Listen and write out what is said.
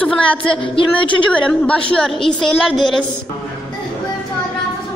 Yusuf'un Hayatı 23. bölüm başlıyor. İyi seyirler dileriz. Bu ev tadilatı.